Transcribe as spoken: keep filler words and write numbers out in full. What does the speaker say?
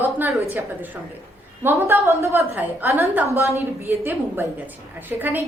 রত্না রয়েছে আপনাদের সঙ্গে। মমতা বন্দ্যোপাধ্যায় অনন্ত আম্বানির বিয়েতে মুম্বাই গেছেন, আর সেখানে।